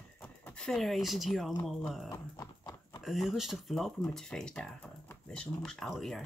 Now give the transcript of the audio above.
Verder is het hier allemaal heel rustig verlopen met de feestdagen. Wessel moest oudejaars.